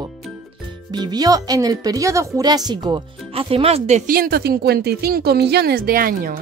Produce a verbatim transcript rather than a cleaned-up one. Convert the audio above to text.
Vivió en el período Jurásico, hace más de ciento cincuenta y cinco millones de años.